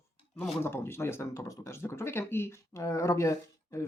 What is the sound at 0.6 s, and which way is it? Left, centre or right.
Speech, left.